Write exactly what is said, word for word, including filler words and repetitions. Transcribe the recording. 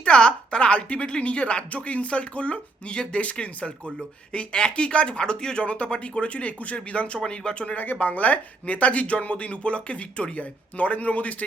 এটা তারা আলটিমেটলি নিজের রাজ্যকে ইনসাল্ট করলো, নিজের দেশকে ইনসাল্ট করলো। এই একই কাজ ভারতীয় জনতা পার্টি করেছিল একুশের বিধানসভা নির্বাচনের আগে বাংলায় নেতাজির জন্মদিন উপলক্ষে ভিক্টোরিয়ায় নরেন্দ্র মোদী।